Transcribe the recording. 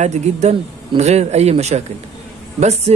عادي جدا من غير اي مشاكل. بس.